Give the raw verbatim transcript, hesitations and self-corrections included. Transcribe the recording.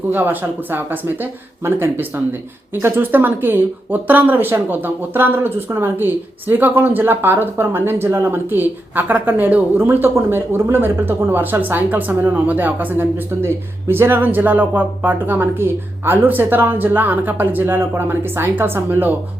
ఎక్కువగా వర్షాలు కురిసే అవకాశం అయితే మనకు కనిపిస్తుంది. ఇంకా చూస్తే మనకి ఉత్తరాంధ్ర విషయానికి వద్దాం. ఉత్తరాంధ్రలో చూసుకుంటే మనకి శ్రీకాకుళం జిల్లా, పార్వతీపురం మన్యం జిల్లాలో మనకి అక్కడక్కడ నేడు ఉరుములతో కూడిన ఉరుములు మెరుపులతో కూడిన వర్షాలు సాయంకాల సమయంలో నమోదయ్యే అవకాశం కనిపిస్తుంది. విజయనగరం జిల్లాలో పాటుగా మనకి అల్లూరి సీతారామరాజు జిల్లా, అనకాపల్లి జిల్లాలో కూడా మనకి సాయంకాల సమయంలో.